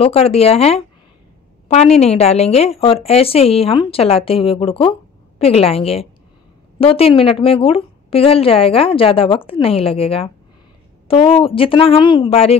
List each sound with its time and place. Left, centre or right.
0.0 s a woman's voice: left